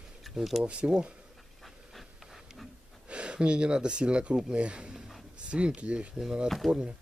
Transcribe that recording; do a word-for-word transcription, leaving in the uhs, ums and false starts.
Этого всего. Мне не надо сильно крупные свинки, я их не на откорме.